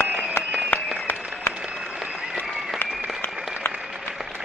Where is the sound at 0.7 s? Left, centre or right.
Left.